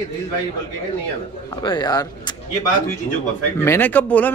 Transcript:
भाई बोल के नहीं आना। अबे यार ये बात हुई थी जो परफेक्ट। मैंने कब बोला?